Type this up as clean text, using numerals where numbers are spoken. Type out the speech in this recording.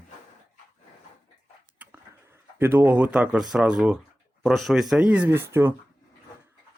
Підлогу також сразу пройшлися ізвістю.